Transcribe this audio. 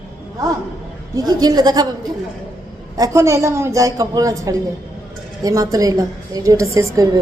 হ্যাঁ, কি কি কিনলে দেখাবে? এখন এলাম আমি, যাই কাপড় ছাড়িয়ে, এইমাত্র এলাম, ভিডিওটা শেষ করবে।